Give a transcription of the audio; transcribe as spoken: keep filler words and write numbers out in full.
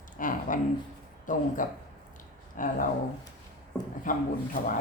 วันตรงกับ เรา ทำบุญถวาย